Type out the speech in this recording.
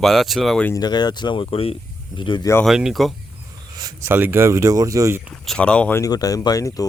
বাজাচ্ছিলাম, একবার ইঞ্জিনিয়ার যাচ্ছিলাম, ওই করেই ভিডিও দেওয়া হয়নি কো। শালিকগ্রামে ভিডিও করেছি, ওই ছাড়াও হয়নি কো, টাইম পাইনি। তো।